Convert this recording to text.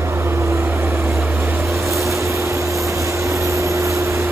(no speech)